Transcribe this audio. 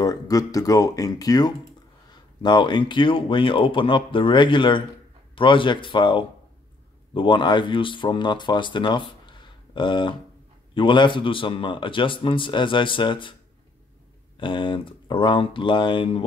You're good to go in Cue. Now in Cue, when you open up the regular project file, the one I've used from NotFast Enough, you will have to do some adjustments, as I said. And around line